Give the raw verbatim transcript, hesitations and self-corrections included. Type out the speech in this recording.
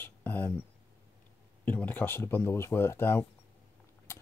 Um, you know, when the cost of the bundle was worked out.